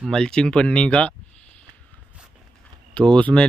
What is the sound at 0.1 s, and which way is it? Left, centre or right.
Speech, centre.